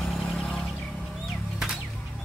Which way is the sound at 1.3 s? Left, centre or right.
Centre.